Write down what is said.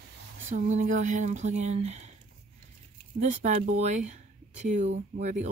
So I'm gonna go ahead and plug in this bad boy to where the